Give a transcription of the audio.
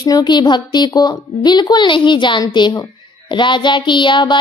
विष्णु की भक्ति को बिल्कुल नहीं जानते हो। राजा की यह बात।